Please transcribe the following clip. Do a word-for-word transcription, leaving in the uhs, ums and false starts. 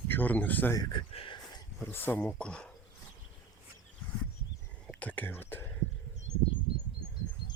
Чорне все, як роса мокро. Таке от.